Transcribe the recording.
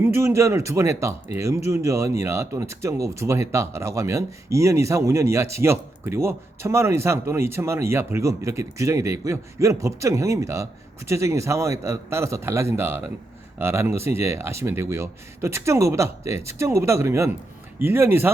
음주운전을 두 번 했다. 예, 음주운전이나 또는 측정 거부 두 번 했다라고 하면 2년 이상 5년 이하 징역, 그리고 1,000만 원 이상 또는 2천만 원 이하 벌금 이렇게 규정이 되어 있고요. 이거는 법정형입니다. 구체적인 상황에 따라서 달라진다라는 것은 이제 아시면 되고요. 또 측정 거부다. 예, 측정 거부다 그러면 1년 이상